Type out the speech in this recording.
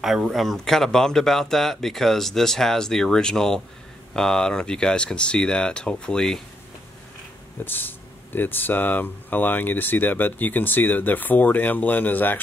I'm kind of bummed about that because this has the original, I don't know if you guys can see that. Hopefully it's allowing you to see that, but you can see that the Ford emblem is